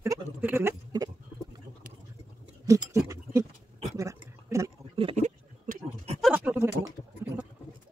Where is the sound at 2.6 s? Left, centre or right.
Centre.